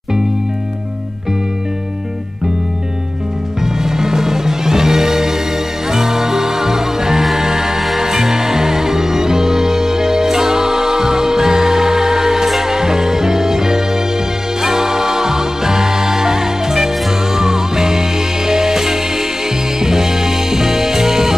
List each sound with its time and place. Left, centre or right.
3.8 s music: centre